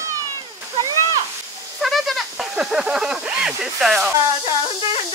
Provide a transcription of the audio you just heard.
벌레! 사라져라! 됐어요. 자, 흔들.